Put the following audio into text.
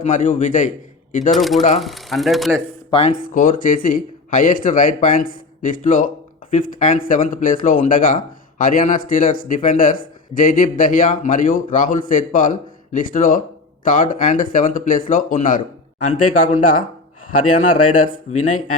మరియు విజయ్ ఇద్దరు కూడా 100+ పాయింట్స్ స్కోర్ చేసి highest ride points లిస్టులో fifth and seventh ప్లేస్లో ఉండగా, Haryana Steelers defenders Jaideep Dahiya మరియు రాహుల్ సేత్పాల్ లిస్టులో third and seventh ప్లేస్లో ఉన్నారు. అంతేకాకుండా హర్యానా రైడర్స్ వినయ్.